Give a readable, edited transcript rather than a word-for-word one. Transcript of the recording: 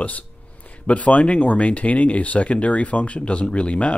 But finding or maintaining a secondary function doesn't really matter.